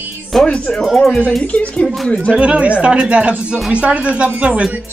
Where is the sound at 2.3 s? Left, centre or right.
Centre.